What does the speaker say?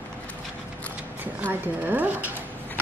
Kita ada.